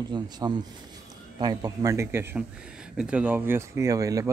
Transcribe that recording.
And some type of medication which is obviously available.